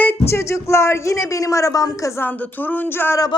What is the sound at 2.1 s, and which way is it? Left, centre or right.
A woman's voice, left.